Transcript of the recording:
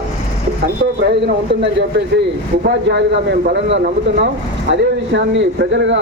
ఎంతో ప్రయోజనం ఉంటుందని చెప్పేసి ఉపాధ్యాయులుగా మేము బలంగా నమ్ముతున్నాం. అదే విషయాన్ని ప్రజలుగా.